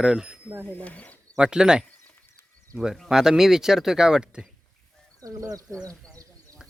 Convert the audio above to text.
नाही नाही. वाटलं नाही? बरं, मग आता मी विचारतोय, काय वाटतंय? चांगलं वाटतं.